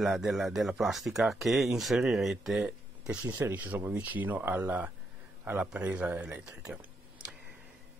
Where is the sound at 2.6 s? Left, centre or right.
Centre.